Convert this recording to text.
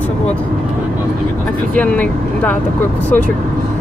Вот. Офигенный, да, такой кусочек.